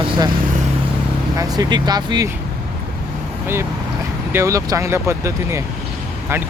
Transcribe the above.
असं आहे. आणि सिटी काफी म्हणजे डेव्हलप चांगल्या पद्धतीने आहे आणि.